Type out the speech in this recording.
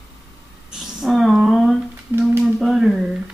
Aw, no more butter.